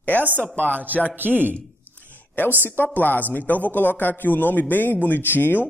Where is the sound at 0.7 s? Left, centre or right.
Right.